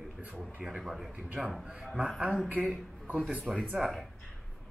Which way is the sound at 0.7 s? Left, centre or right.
Centre.